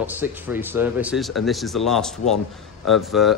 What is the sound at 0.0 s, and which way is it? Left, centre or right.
Speech, centre.